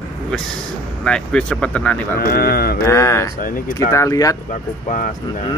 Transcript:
Wis naik bis cepet tenan nih, Pak Guru. Nah, wes, nah, ini kita lihat, kita kupas. Nah.